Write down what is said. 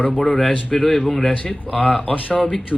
বড় বড় র্যাশ বেরোয় এবং র্যাশে অস্বাভাবিক চুল।